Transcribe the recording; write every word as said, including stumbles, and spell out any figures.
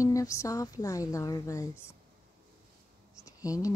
Of sawfly larvae. Just hanging.